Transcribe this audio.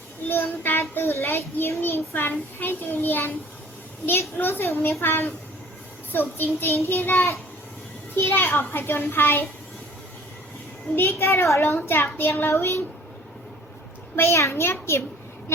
ลืมตาตื่นและยิ้มยิงฟันให้จูเลียน ดิกรู้สึกมีความสุขจริงๆที่ได้ออกผจญภัย ดิกกระโดดลงจากเตียงแล้ววิ่งไปอย่างเงียบกริบ